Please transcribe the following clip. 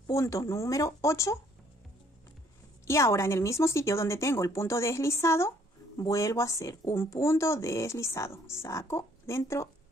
Punto número 8. Y ahora en el mismo sitio donde tengo el punto deslizado, vuelvo a hacer un punto deslizado. Saco dentro.